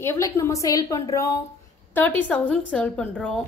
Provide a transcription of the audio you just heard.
எவ்வளோக்கு நம்ம சேல் பண்ணுறோம்? 30,000 சேல் பண்ணுறோம்.